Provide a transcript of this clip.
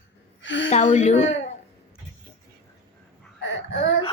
Taulu.